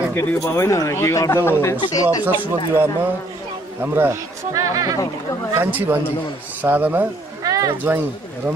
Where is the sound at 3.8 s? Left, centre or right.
Right.